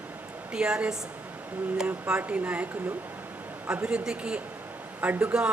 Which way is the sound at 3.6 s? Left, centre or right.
Centre.